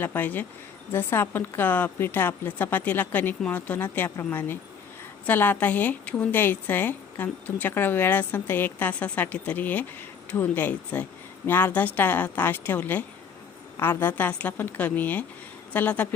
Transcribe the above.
पाहिजे. जसं आपण पीठ आपलं चपातीला कणिक मळतो ना त्याप्रमाणे. चला आता हे ठेवून द्यायचं आहे. कारण तुमच्याकडे वेळ असेल तर 1 तासासाठी तरी हे ठेवून द्यायचं आहे. मी अर्धाच तास ठेवले, अर्धा तासला पण कमी आहे. चला आता.